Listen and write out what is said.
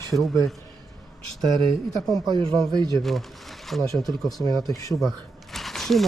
Śruby 4 i ta pompa już Wam wyjdzie, bo ona się tylko w sumie na tych śrubach trzyma.